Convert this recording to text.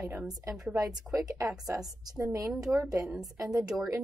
Items and provides quick access to the main door bins and the door in.